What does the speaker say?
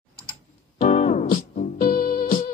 (no speech)